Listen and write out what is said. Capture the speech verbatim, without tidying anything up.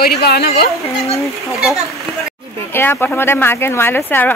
দিব আৰু ন বৌ? হ'ব। এয়া প্ৰথমতে মাকে নোৱাই লৈছে আৰু।